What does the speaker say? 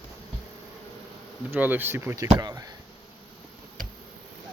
Бджоли всі потікали.